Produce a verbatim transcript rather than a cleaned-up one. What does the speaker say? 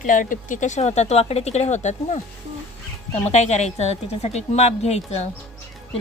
टिपके कसे होतात, वाकडे तिकडे होतात ना. तर मग काय करायचं, त्याच्यासाठी एक माप घ्यायचं.